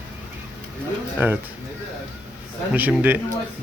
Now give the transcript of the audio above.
Evet. Bunu şimdi.